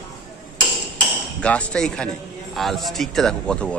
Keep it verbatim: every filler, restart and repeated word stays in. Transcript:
গাছটা এখানে, আর স্টিকটা দেখো কত বড়।